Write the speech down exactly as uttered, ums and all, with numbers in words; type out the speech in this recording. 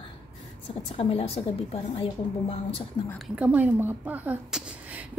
Sakit sa kamay sa gabi, parang ayaw kong bumangon. Sakit ng aking kamay, ng mga paa.